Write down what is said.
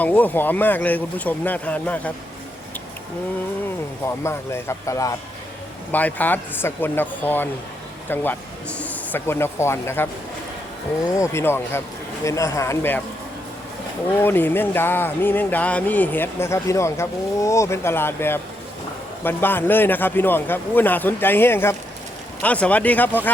โอ้หอมมากเลยคุณผู้ชมน่าทานมากครับ หอมมากเลยครับ ตลาด บายพาสสกลนคร จังหวัดสกลนครนะครับ โอ้พี่น้องครับ เป็นอาหารแบบ โอ้นี่แมงดา มีแมงดา มีเห็ดนะครับ พี่น้องครับ โอ้เป็นตลาดแบบ บ้านๆเลยนะครับ พี่น้องครับโอ้น่าสนใจแห้งครับ อ้าวสวัสดีครับพ่อค้า